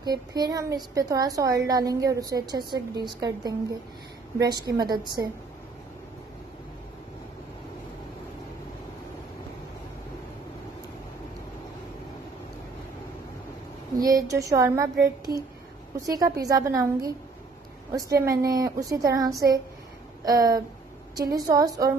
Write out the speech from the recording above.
कि फिर हम इस पे थोड़ा सा ऑयल डालेंगे और उसे अच्छे से ग्रीस कर देंगे ब्रश की मदद से। ये जो शौरमा ब्रेड थी उसी का पिज़्ज़ा बनाऊंगी। उस पर मैंने उसी तरह से चिली सॉस और